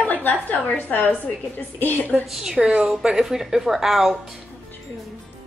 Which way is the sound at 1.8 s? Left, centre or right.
Left.